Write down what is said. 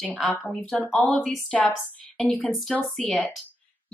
Up and we've done all of these steps and you can still see it,